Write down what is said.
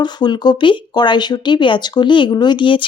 ফুলকপি, কড়াইশুঁটি, পেঁয়াজকলি এগুলোই দিয়েছি।